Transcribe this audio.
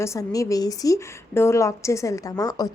అన్నీ వేసి door lock చేసి వెళ్తామా.